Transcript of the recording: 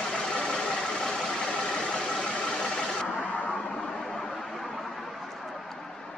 (no speech)